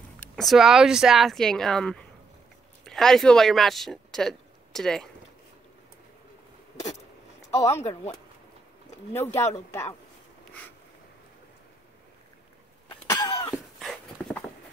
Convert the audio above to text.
So I was just asking, how do you feel about your match today? Oh, I'm gonna win. No doubt about it.